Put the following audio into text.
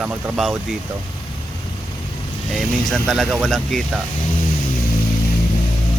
Magtrabaho dito. Eh minsan talaga walang kita.